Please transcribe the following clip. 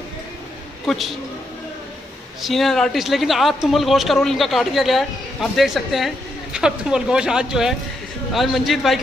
कुछ senior artist, लेकिन आज तुमल घोष का रोल इनका काट दिया गया है, आप देख सकते हैं। अब तुमल घोष आज जो है, आज मंजीत भाई।